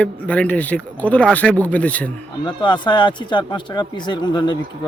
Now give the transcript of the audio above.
Valentine's day কতটা আশায় বুক বেঁধেছেন? আমরা তো আশায় আছি 4-5 টাকা পিস এরকম ধরনের বিক্রি।